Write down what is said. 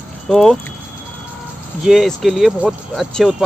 तो ये इसके लिए बहुत अच्छे उत्पाद।